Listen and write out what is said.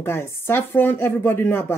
Guys, saffron, everybody know about.